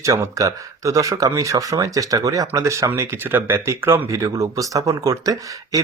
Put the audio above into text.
চমৎকার। তো দর্শক, আমি সবসময় চেষ্টা করি আপনাদের সামনে কিছুটা ব্যতিক্রম ভিডিওগুলো উপস্থাপন করতে। এই।